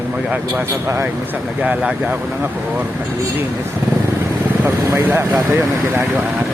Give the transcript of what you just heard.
Magagawa sa bahay, minsan nag-aalaga ako ng apo or naglilinis. Pag may lakad, ayun ang ginagawa natin.